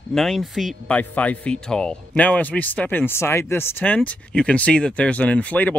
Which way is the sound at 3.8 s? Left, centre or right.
Left.